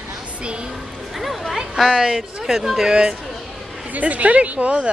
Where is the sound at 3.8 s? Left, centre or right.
Right.